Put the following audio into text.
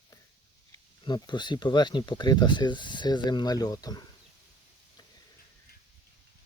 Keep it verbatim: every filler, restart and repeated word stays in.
На по всій поверхні покрита сизим нальотом.